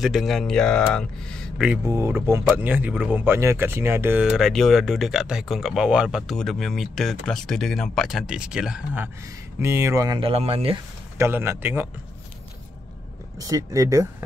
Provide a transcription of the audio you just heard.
Dengan yang 2024 nya. 2024 nya kat sini ada radio, radio dia kat atas, aircon kat bawah. Lepas tu dia punya meter cluster dia nampak cantik sikit lah. Ni ruangan dalaman dia. Kalau nak tengok seat leather.